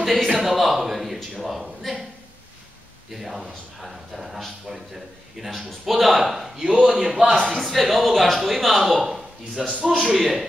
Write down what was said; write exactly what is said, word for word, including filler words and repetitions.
Iznad Allahove riječi, Allahove. Ne. Jer je Allah subhanahu wa ta'ala naš stvoritelj i naš gospodar i on je vlasnik svega ovoga što imamo i zaslužuje.